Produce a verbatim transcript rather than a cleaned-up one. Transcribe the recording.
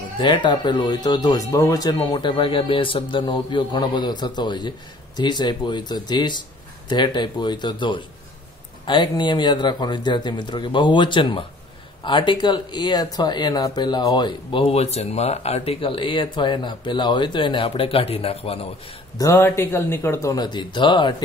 That આપેલું હોય તો ધોઝ. બહુવચનમાં મોટે ભાગે આ બે શબ્દનો ઉપયોગ ઘણો બધો થતો હોય છે. ધીસ આપ્યું હોય તો this, that આપ્યું હોય તો ધોઝ. આ એક નિયમ યાદ રાખવાનો, વિદ્યાર્થી મિત્રો, કે બહુવચનમાં આર્ટિકલ એ અથવા એન આપેલા હોય, બહુવચનમાં આર્ટિકલ એ અથવા એન આપેલા હોય તો એને આપણે કાઢી નાખવાનો હોય. The article નીકળતો નથી. ધ.